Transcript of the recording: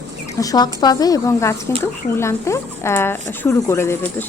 শখ পাবে এবং গাছ কিন্তু ফুল আনতে শুরু করে দেবে। তো।